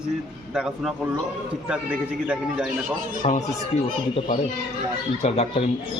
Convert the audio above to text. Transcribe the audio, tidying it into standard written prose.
দেখাশোনা করলো, ঠিকঠাক দেখেছি কি দেখেনি জানি না। ফার্মাসিস্ট কি ওষুধ দিতে পারে ডাক্তারের?